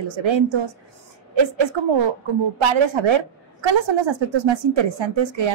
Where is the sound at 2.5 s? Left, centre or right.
Right.